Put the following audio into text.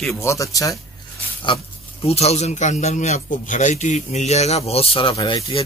बहुत अच्छा है। आप 2000 का अंडर में आपको वैरायटी मिल जाएगा, बहुत सारा वैरायटी है।